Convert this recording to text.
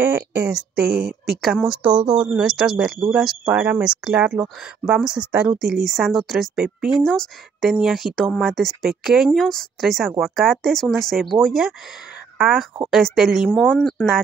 Picamos todas nuestras verduras para mezclarlo. Vamos a estar utilizando 3 pepinos, tenía jitomates pequeños, 3 aguacates, una cebolla, ajo, limón,